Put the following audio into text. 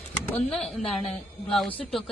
ഒന്ന് എന്താണ് ഗ്ലൗസ് ഇട്ടൊക്കെ.